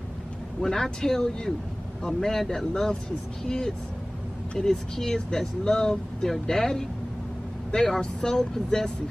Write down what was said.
When I tell you a man that loves his kids and his kids that love their daddy, they are so possessive.